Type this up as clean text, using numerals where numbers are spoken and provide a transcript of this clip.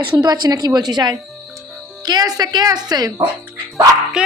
শুনতে পাচ্ছি না কি বলছিস, আয়। কে আসছে, কে আসছে, কে?